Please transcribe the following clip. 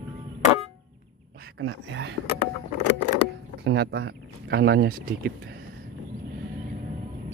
Wah, kena ya. Ternyata kanannya sedikit.